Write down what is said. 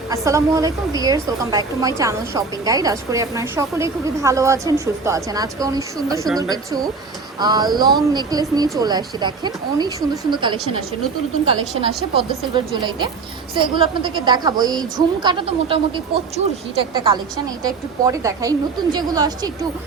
আসসালামু আলাইকুম viewers, welcome back to my channel Shopping Guide. আশা করি আপনারা সকলেই খুবই ভালো আছেন, সুস্থ আছেন। আজকে অনেক সুন্দর সুন্দর কিছু লং নেকলেস নিয়ে চলে আসছি। দেখেন অনেক সুন্দর সুন্দর কালেকশন আসে, নতুন নতুন কালেকশন আসে পদ্মা সিলভার জুয়েলারিতে। সো এগুলো আপনাদেরকে দেখাবো। এই ঝুমকাটা তো মোটামুটি প্রচুর হিট একটা কালেকশন, এটা একটু পরে দেখাই। নতুন যেগুলো আসছে একটু